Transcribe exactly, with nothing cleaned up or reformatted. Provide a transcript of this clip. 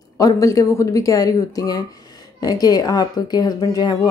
और बल्कि वो ख़ुद भी कह रही होती हैं कि आपके हस्बैंड जो है वो।